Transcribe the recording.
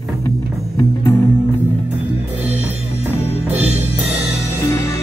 (no speech)